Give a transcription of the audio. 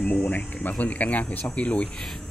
Mù này, cảnh báo phương tiện cắt ngang phía sau khi lùi.